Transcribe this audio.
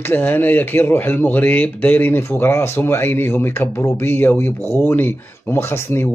قلت لها انايا كي نروح المغرب دايريني فوق راسهم وعينيهم، يكبروا بيا ويبغوني وما خصني.